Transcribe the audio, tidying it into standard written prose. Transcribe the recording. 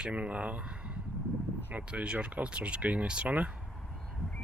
Na to jeziorko z troszeczkę innej strony.